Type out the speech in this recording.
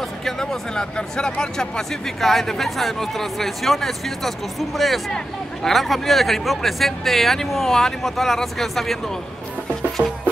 Aquí andamos en la tercera marcha pacífica en defensa de nuestras tradiciones, fiestas, costumbres. La gran familia de Jaripeo presente. Ánimo, ánimo a toda la raza que nos está viendo.